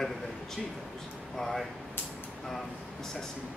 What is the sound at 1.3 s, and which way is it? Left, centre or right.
Speech, centre.